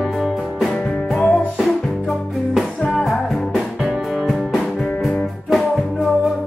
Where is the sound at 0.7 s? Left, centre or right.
Centre.